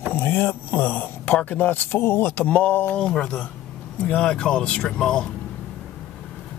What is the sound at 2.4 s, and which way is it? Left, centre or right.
Speech, left.